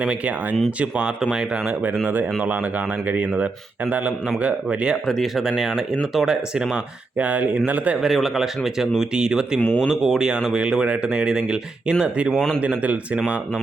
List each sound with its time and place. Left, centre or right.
0.0 s speech: centre
1.2 s speech: centre
1.6 s speech: right
5.0 s speech: centre
7.2 s speech: right
8.0 s speech: centre
9.6 s speech: left
9.9 s speech: centre; by 13.4 s right